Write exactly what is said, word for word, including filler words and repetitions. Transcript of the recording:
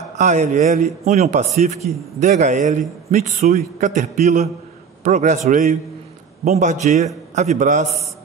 A L L, Union Pacific, D H L, Mitsui, Caterpillar, Progress Rail, Bombardier, Avibras.